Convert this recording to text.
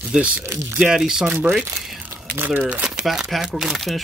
This Daddy Sunbreak. Another fat pack we're going to finish.